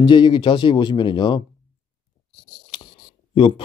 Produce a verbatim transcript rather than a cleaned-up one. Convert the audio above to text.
이제 여기 자세히 보시면은요. 요.